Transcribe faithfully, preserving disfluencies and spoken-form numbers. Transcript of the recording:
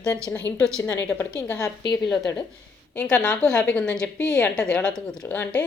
చిన్న హింట్ వచ్చింది అనేటప్పటికి ఇంకా హ్యాపీగా ఫీల్ అవుతాడు. ఇంకా నాకు హ్యాపీగా ఉందని చెప్పి అంటది వాళ్ళ కూతురు. అంటే.